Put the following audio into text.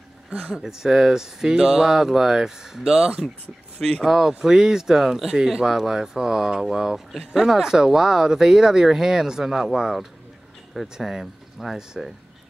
It says feed wildlife. Don't feed. Oh, please don't feed wildlife. Oh, well, they're not so wild. If they eat out of your hands, they're not wild. They're tame. I see.